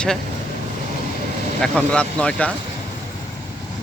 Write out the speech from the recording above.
এখন রাত 9টা।